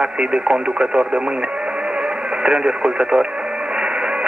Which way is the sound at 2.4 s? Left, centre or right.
Right.